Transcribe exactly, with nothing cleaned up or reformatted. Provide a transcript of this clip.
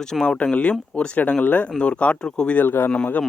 மாவட்டங்கள்லையும் ஒரு சில இடங்களில் இந்த ஒரு காற்று குவிதல் காரணமாக.